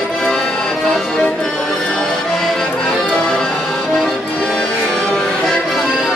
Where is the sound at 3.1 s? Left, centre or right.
Centre.